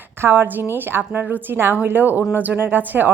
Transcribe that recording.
খাওয়ার জিনিস আপনার রুচি না হইলেও অন্যজনের কাছে।